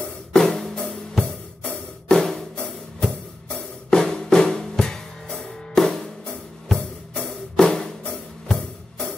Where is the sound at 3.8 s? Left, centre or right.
Centre.